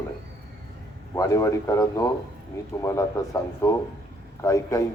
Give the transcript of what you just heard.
नाही. वाणेवाडीकरांनो, मी तुम्हाला आता सांगतो, काही काही.